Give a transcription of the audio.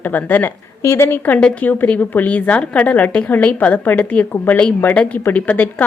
வந்தன. இதனை கண்ட கியூ பிரிவு போலீசார் கடல் அட்டைகளை பதப்படுத்திய கும்பலை மடக்கி பிடிப்பதற்காக